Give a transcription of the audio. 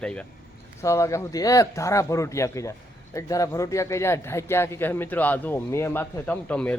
આવ્યા. 6 વાગ્યા સુધી એક ધારા ભરોટિયા કર્યા, એક ધારા ભરોટિયા કર્યા, ઢાંક્યા કે મિત્રો આ જો મેં માથે ટમટમ.